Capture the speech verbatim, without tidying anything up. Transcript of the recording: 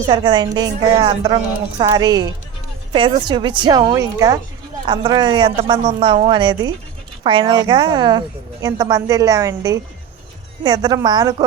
చూసారు కదండి, ఇంకా అందరం ఒకసారి ఫేసెస్ చూపించాము. ఇంకా అందరూ ఎంతమంది ఉన్నాము అనేది ఫైనల్గా ఇంతమంది వెళ్ళామండి. నిద్ర మానుకో.